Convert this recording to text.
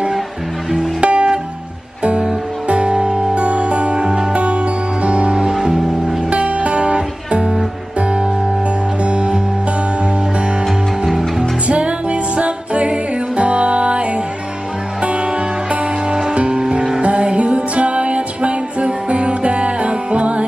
Tell me something, boy. Are you tired trying to feel that void?